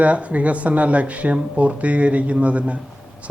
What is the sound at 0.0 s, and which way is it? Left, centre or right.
Speech, right.